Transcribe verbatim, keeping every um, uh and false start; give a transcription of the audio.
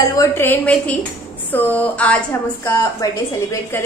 कल वो ट्रेन में थी, सो आज हम उसका बर्थडे सेलिब्रेट कर।